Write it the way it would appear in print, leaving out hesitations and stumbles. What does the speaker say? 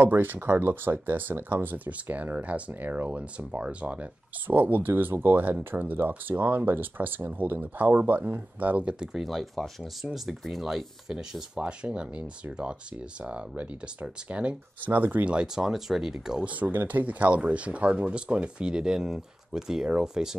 Calibration card looks like this, and it comes with your scanner. It has an arrow and some bars on it. So what we'll do is we'll go ahead and turn the Doxie on by just pressing and holding the power button. That'll get the green light flashing. As soon as the green light finishes flashing, that means your Doxie is ready to start scanning. So now the green light's on, it's ready to go. So we're going to take the calibration card and we're just going to feed it in with the arrow facing.